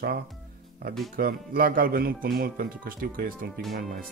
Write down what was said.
Așa, adică la galben nu pun mult pentru că știu că este un pigment mai